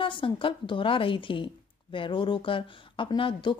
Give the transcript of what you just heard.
संकल्प दोहरा रही थी। वह रो रो कर अपना दुख।